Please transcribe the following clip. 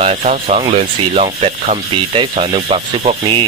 2022 လိူၼ် 4 လွင်ႈ 8 ၶမ်ႈ ပီတႆး 2116 ၼီႈ။